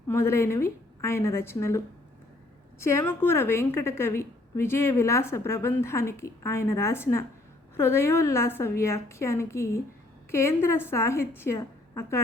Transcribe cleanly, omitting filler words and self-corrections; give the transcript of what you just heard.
మొదలైనవి ఆయన రచనలు. చేమకూర వెంకటకవి విజయ విలాస ప్రబంధానికి ఆయన రాసిన హృదయోల్లాస వ్యాఖ్యానికి కేంద్ర సాహిత్య.